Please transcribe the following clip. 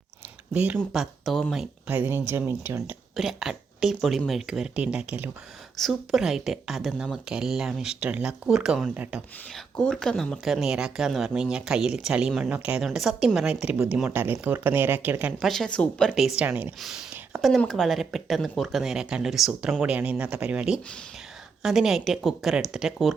വെറും 10ഓ 15ഓ മിനിറ്റ് കൊണ്ട് ഒരു അടിപൊളി മെഴുക്ക് പുരട്ടി ഉണ്ടാക്കിയാലോ സൂപ്പറായിട്ട്. അത് നമുക്കെല്ലാം ഇഷ്ടമുള്ള കൂർക്ക കൊണ്ട് കേട്ടോ. കൂർക്ക നമുക്ക് നേരാക്കുക എന്ന് പറഞ്ഞു കഴിഞ്ഞാൽ കയ്യിൽ ചളി മണ്ണൊക്കെ ആയതുകൊണ്ട് സത്യം പറഞ്ഞാൽ ഇത്തിരി ബുദ്ധിമുട്ടല്ലേ കൂർക്ക നേരാക്കിയെടുക്കാൻ. പക്ഷേ സൂപ്പർ ടേസ്റ്റാണ് ഇതിന്. അപ്പം നമുക്ക് വളരെ പെട്ടെന്ന് കൂർക്ക നേരാക്കാനുള്ള ഒരു സൂത്രം കൂടിയാണ് ഇന്നത്തെ പരിപാടി. അതിനായിട്ട് കുക്കർ എടുത്തിട്ട്.